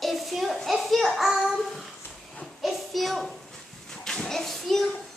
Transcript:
If you.